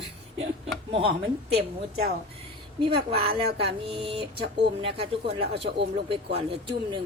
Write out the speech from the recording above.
หม้อมันเต็มหมูเจ้า มีผักหวานแล้วก็มีชะอมนะคะ ทุกคนเราเอาชะอมลงไปก่อนเหลือจุ่มหนึ่ง